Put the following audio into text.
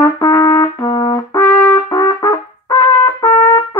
(no speech)